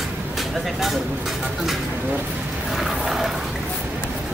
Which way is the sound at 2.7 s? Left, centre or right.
Centre.